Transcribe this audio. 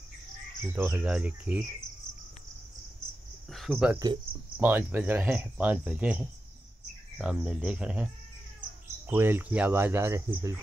2021, सुबह के 5 बज रहे हैं, 5 बजे हैं। सामने देख रहे हैं, कोयल की आवाज़ आ रही बिल्कुल।